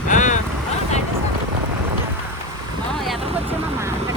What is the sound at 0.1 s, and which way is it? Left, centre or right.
Vehicle, left.